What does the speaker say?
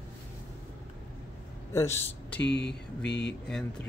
STVN3.